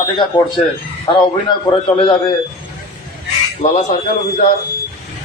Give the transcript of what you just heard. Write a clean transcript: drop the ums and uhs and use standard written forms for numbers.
নাটিকা করছে, তারা অভিনয় করে চলে যাবে। লালা সার্কেল অফিসার।